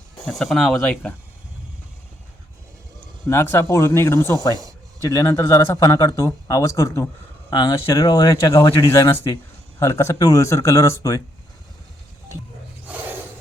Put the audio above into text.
याचा पण आवाज ऐका. नागसाप ओळखणे एकदम सोपं आहे. चिडल्यानंतर जरासा फणा काढतो, आवाज करतो. शरीरावर ह्याच्या गव्हाची डिझाईन असते, हलकासा पिवळसर कलर असतोय.